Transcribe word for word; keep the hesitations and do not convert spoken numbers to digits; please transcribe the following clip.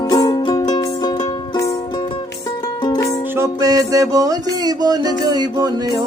সপে দেব জীবন জৈবন।